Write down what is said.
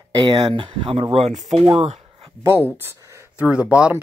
And I'm going to run 4 bolts through the bottom.